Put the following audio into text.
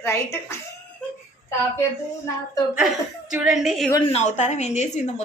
Right. చూడండి, ఇగో నా అవతారం ఏం చేసిందో.